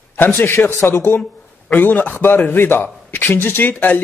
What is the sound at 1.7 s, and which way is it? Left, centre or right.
Speech, left.